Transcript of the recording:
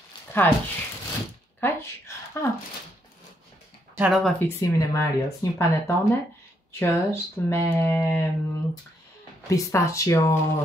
Kaq. Kaq? Ah. Harrova fiksimin e Marios, një panetone që është me pistachio.